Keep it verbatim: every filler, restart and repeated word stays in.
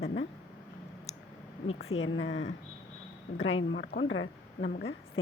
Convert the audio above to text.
ಅದನ್ನು ಮಿಕ್ಸಿಯನ್ನು ಗ್ರೈಂಡ್ ಮಾಡಿಕೊಂಡ್ರೆ ನಮ್ಗೆ.